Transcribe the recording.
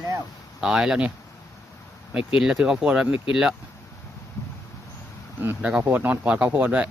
ตายแล้วนี่ ไม่กินแล้วถือข้าวโพดไว้ไม่กินแล้ว ได้ข้าวโพดนอนกอดข้าวโพดด้วย